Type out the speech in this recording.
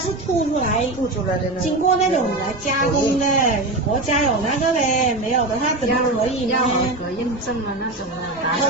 是吐出来，吐出来的呢。经过那种来加工的，国家有那个嘞，没有的话怎么可以呢？要合格认证的那种的。